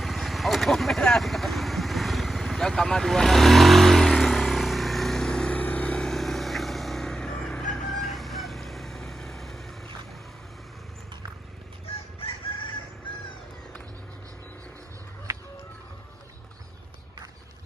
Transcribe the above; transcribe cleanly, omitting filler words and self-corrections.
เอาลงไม่ได้ครับ เดี๋ยวกลับมาดูนะครับ